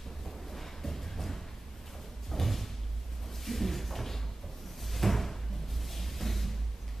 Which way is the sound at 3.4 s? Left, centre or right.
Centre.